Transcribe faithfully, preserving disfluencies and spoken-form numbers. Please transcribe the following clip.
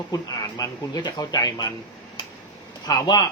คุณอ่านมันคุณก็จะเข้าใจมัน ถามว่า